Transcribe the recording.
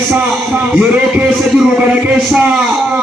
Yeroo keessa jirru kana keessa.